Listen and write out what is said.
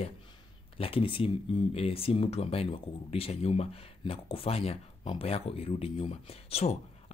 Lakini si mtu ambaye ni wa kukurudisha nyuma na kukufanya mambo yako irudi nyuma. So.